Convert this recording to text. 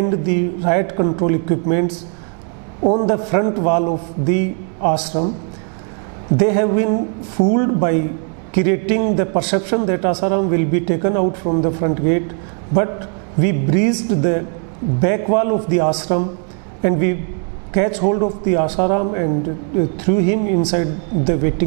The riot control equipments on the front wall of the ashram. They have been fooled by creating the perception that Asaram will be taken out from the front gate, but we breached the back wall of the ashram and we catch hold of the Asaram and threw him inside the waiting.